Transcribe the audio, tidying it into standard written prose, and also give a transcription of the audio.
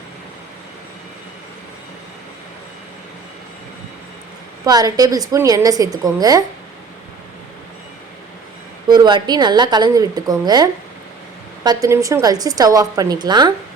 இப்போ அரை table spoon எண்ணெய் சேர்த்துக்கோங்க. ஒரு வாட்டி நல்லா கலந்து விட்டுக்கோங்க. 10 நிமிஷம் கழித்து ஸ்டவ் ஆஃப் பண்ணிக்கலாம்.